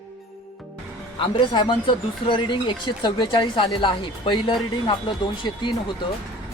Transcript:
आंबरे साहेबांचं दुसरं रिडिंग 144 आलेलं आहे. पहिलं रिडिंग आपलं 203 होतं.